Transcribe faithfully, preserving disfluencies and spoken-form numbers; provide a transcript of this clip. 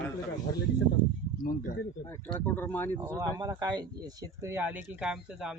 मग काय? ट्रायकोडर्मा आणि दुसरं काय? अहो, आम्हाला काय, शेतकरी आले की काय आमचं.